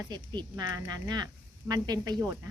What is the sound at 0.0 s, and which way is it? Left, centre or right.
A woman's voice, right.